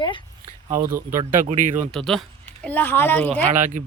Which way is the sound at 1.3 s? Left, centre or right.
Right.